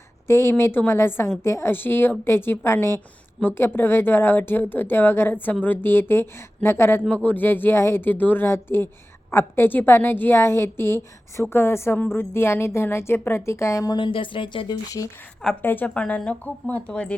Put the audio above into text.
तेही मी तुम्हाला सांगते. अशी आपट्याची पाने मुख्य प्रवेशद्वारावर ठेवतो तेव्हा घरात समृद्धी येते, नकारात्मक ऊर्जा जी आहे ती दूर राहते. आपट्याची पानं जी आहे ती सुख, समृद्धी आणि धनाचे प्रतीक आहे, म्हणून दसऱ्याच्या दिवशी आपट्याच्या पानांना खूप महत्त्व दिले.